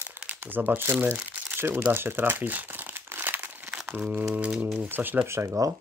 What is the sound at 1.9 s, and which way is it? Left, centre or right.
Crumpling, right.